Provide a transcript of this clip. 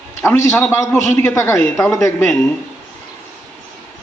আপনি যদি সারা ভারতবর্ষের দিকে তাকাই, তাহলে দেখবেন।